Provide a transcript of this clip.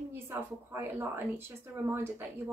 Yourself for quite a lot, and it's just a reminder that you